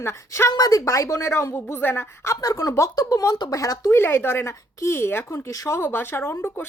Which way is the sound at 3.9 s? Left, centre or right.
Left.